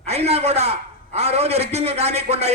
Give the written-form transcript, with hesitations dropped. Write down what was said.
అయినా కూడా ఆ రోజు రిగ్గింగ్ కానీకుండా.